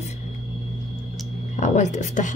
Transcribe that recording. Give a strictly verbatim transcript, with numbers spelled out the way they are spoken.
حاولت افتحها.